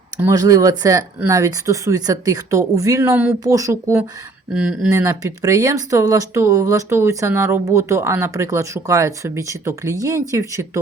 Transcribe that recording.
Можливо, це навіть стосується тих, хто у вільному пошуку, не на підприємство влаштовуються на роботу, а, наприклад, шукають собі чи то клієнтів, чи то